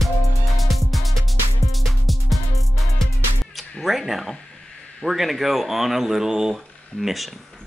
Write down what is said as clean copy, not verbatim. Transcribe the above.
Right now, we're gonna go on a little mission.